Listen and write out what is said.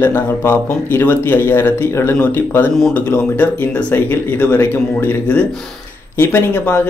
நாங்கள் பார்ப்போம். 25,713 கிலோமீட்டர் இந்த சைக்கிள் இதுவரைக்கும் ஓடி இருக்குது. இப்போ நீங்கள் பார்க்குற.